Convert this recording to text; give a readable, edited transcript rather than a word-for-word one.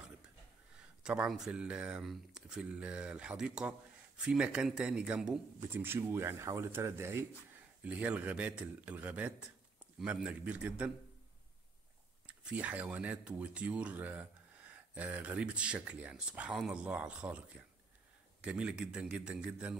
طبعا في الحديقة في مكان تاني جنبه بتمشي له يعني حوالي 3 دقايق، اللي هي الغابات. الغابات مبنى كبير جدا فيه حيوانات وطيور غريبة الشكل، يعني سبحان الله على الخالق، يعني جميلة جدا جدا جدا.